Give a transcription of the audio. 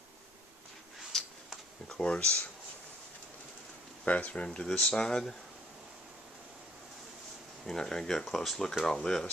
Of course, bathroom to this side. You're not going to get a close look at all this.